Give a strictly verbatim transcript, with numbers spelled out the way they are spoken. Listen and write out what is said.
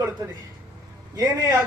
ಏನೇ.